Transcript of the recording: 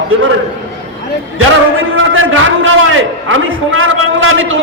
ভাবতে পারেন? যারা রবীন্দ্রনাথের গান গাওয়ায়, আমি সোনার বাংলা আমি।